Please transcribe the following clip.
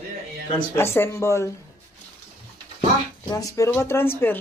Transfer. Assemble. Ha? Transfer, what transfer?